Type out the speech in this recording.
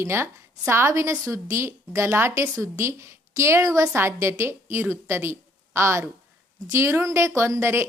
ದಿನ ಸಾವಿನ ಸುದ್ದಿ, ಗಲಾಟೆ ಸುದ್ದಿ ಕೇಳುವ ಸಾಧ್ಯತೆ ಇರುತ್ತದೆ. 6. ಜೀರುಂಡೆ ಕೊಂದರೆ.